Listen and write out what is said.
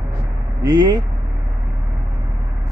Ĩĩ.